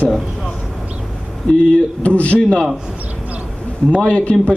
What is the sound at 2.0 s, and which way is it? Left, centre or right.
Speech, left.